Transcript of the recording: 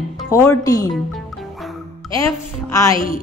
14. F I.